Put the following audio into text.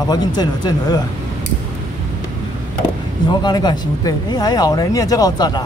无要紧，剪落剪落好啊。因为我讲你敢伤短，欸还好呢，你也这够杂啦。